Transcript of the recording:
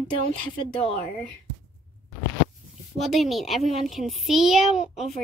Don't have a door. What do you mean? Everyone can see you over